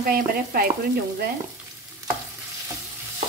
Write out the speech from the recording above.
हें बरें फ्राय करून घेवंक जाय.